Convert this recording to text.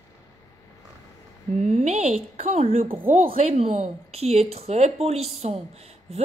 Mais quand le gros Raymond, qui est très polisson,